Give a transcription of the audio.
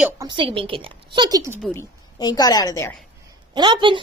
Yo, I'm sick of being kidnapped. So I kicked his booty and got out of there. And I've been